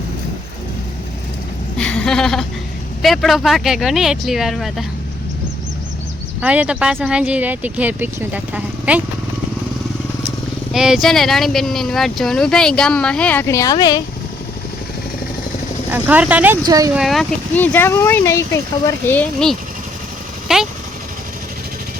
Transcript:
પેપડો પાકે ગયો ને એટલી વારમાં તો. હવે તો પાછું હાંજી રહેતી ઘેર પીખ્યું તા થાય કઈ. એ છે ને રાણીબેનની વાટ જોવાનું ઉભા ગામમાં હે, આખણી આવે. ઘર તને જ જોયું હોય, માંથી કી જવું હોય ને એ કઈ ખબર હે નહીં કઈ.